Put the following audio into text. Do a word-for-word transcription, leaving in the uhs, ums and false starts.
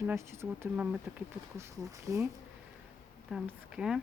trzynaście złotych mamy takie podkoszulki damskie.